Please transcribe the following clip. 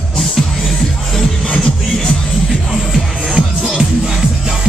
Get out the way, man, drop the bassline, get on the bike. Man's got a two-man set that.